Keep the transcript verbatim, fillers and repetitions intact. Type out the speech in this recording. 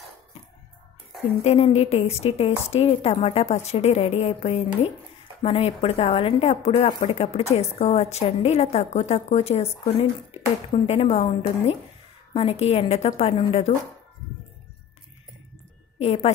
ఇంతేనండి, tasty tasty టమాటా పచ్చడి ready అయిపోయింది. మనం ఎప్పుడు కావాలంటే అప్పుడు అప్పటికప్పుడు చేసుకోవచ్చండి. ఇలా తక్కువ తక్కువ చేసుకుని పెట్టుకుంటేనే బాగుంటుంది. మనకి ఎండతో పని ఉండదు. ఏ.